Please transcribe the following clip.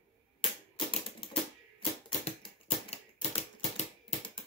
(no speech)